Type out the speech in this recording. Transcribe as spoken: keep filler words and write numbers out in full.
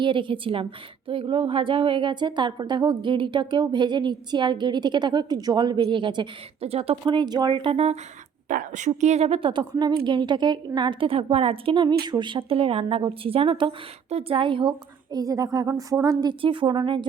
রেখেছিলাম। তো এগুলো ভাজা হয়ে গেছে। তারপর দেখো গেঁড়িটাকেও ভেজে নিচ্ছি। আর গেঁড়ি থেকে দেখো একটু জল বেরিয়ে গেছে। তো যতক্ষণ এই জলটা না শুকিয়ে যাবে ততক্ষণ আমি গেঁড়িটাকে নাড়তে থাকবো। আর আজকে না আমি সরষার তেলে রান্না করছি, জানো তো। তো যাই হোক, এই যে দেখো এখন ফোড়ন দিচ্ছি। ফোড়নের।